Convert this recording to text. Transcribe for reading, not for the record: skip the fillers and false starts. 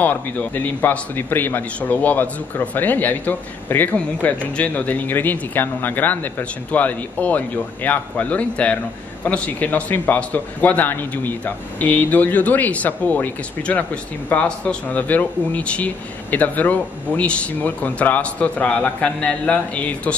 Morbido dell'impasto di prima di solo uova, zucchero, farina e lievito, perché comunque aggiungendo degli ingredienti che hanno una grande percentuale di olio e acqua al loro interno fanno sì che il nostro impasto guadagni di umidità. E gli odori e i sapori che sprigiona questo impasto sono davvero unici e davvero buonissimo il contrasto tra la cannella e il